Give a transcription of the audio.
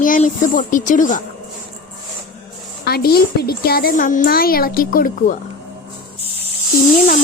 Mix പൊട്ടിച്ചിടുക. അടിയിൽ പിടിക്കാതെ നന്നായി ഇളക്കി കൊടുക്കുക. ഇനി.